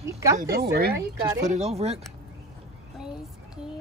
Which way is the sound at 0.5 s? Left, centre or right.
Right.